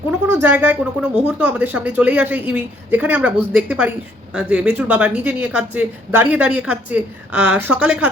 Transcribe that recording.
কোনো কোনো জায়গায় কোনো কোনো মুহূর্ত আমাদের সামনে চলেই আসে ইউই, যেখানে আমরা দেখতে পারি যে বেচুর বাবা নিজে নিয়ে খাচ্ছে, দাঁড়িয়ে দাঁড়িয়ে খাচ্ছে, সকালে খাচ্ছে।